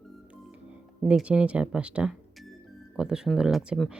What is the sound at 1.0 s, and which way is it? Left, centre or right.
Speech, centre.